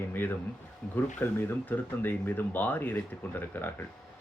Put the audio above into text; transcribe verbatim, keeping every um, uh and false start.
மீதும் குருக்கள் மீதும் திருத்தந்தையின் மீதும் வாரி இறைத்துக் கொண்டிருக்கிறார்கள்.